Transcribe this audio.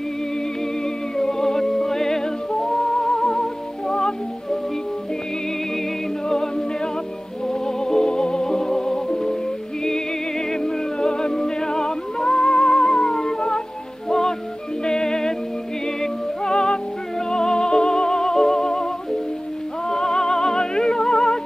Fyrretræet vokser, i stenen er grå. Himlen er malet og slet ikke blå. Alle.